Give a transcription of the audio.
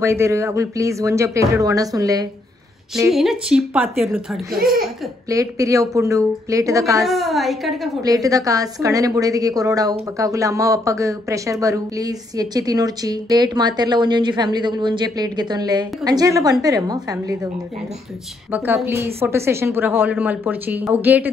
ಬೈದೇರು ಅಗುಲ್ please ಒಂಜೆ plated ಒಣಸುನ್ಲೆ. ಏನ cheap ಪಾತೇರ್ನು ಥಡ್ಕ. Plate ಪಿರಿಯ ಉಪ್ಪುಂಡು, plate the cos. I card ಕಾ photo. Plate the ಕಾಸ್ ಕಣನೆ ಬುಡೇದಿಗೆ ಕೊರೋಡಾವು. ಬೊಕ್ಕ ಅಗುಲ ಅಮ್ಮ ಅಪ್ಪಗ ಪ್ರೆಷರ್ ಬರು. ಪ್ಲೀಸ್ ಎಚ್ಚಿ ತಿನ್ನೋರ್ಚಿ. ಪ್ಲೇಟ್ ಮಾತೆರ್ಲ ಒಂಜೊಂಜಿ ಫ್ಯಾಮಿಲಿ ದಗುಲು ಒಂಜೆ ಪ್ಲೇಟ್ ಗೆತೊನ್ಲೆ. ಅಂಚೆರ್ಲ ಪನ್ಪೇರೆ ಅಮ್ಮ ಫ್ಯಾಮಿಲಿ ದ. ಬೊಕ್ಕ please photo session ಪೂರ ಹಾಲ್ ಮಲ್ಪೊರ್ಚಿ. ಅವು ಗೇಟ್.